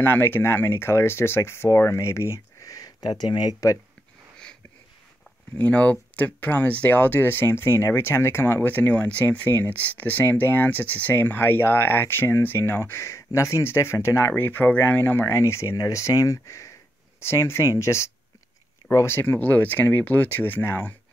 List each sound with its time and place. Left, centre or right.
0.0 s speech: left
5.6 s speech: centre